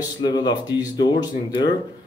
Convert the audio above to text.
Level of these doors in there.